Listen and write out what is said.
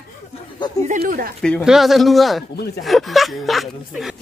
你在录的？对啊，在录啊。我们的家还挺学的都是。